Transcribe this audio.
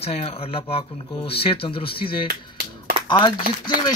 हैं और अल्लाह पाक उनको सेहत तंदुरुस्ती दे। आज जितनी मैं।